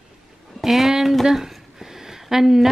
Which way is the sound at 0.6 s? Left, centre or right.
Centre.